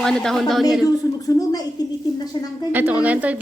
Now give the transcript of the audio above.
Ano, dahon-dahon niya. Kapag medyo sunog-sunog na, itim-itim na siya ng ganyan. Ito, ganito.